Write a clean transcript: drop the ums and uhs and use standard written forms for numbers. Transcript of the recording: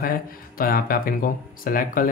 है, तो यहाँ पे आप इनको सेलेक्ट कर।